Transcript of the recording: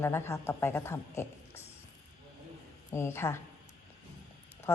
แล้วนะคะ ต่อไปก็ทำ X นี่ค่ะ